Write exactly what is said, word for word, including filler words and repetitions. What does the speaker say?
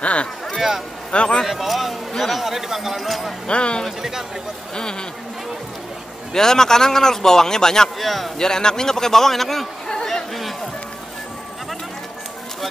Ah. Iya. Enak, Ya, bawang sekarang ada di pangkalan doang, Pak. Hmm. Kalau sini kan ribet. Hmm. Biasa makanan kan harus bawangnya banyak. Iya. Biar enak nih, nggak pakai bawang enak nih. Iya. Hmm. Dua.